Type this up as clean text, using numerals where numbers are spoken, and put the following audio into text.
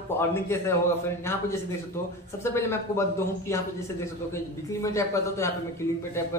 आपको अर्निंग कैसे होगा फ्रेंड, यहाँ पे जैसे देख सकते हो, सबसे पहले मैं आपको बता दूं कि यहाँ पे जैसे देख सकते हो कि बिक्री में टैप करता हूँ तो यहाँ पे मैं क्लिक पे टैप।